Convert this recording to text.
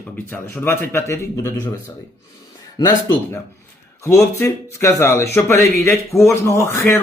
Обіцяли, що 25-й рік буде дуже веселий. Наступне. Хлопці сказали, що перевірять кожного хера.